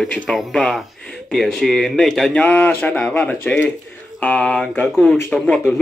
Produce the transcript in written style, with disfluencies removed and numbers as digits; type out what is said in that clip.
Tsis tau npaj, tiam sis nej cov nyob sab nram vaj nram tsev, nkawd kuj tsis tau muaj tus.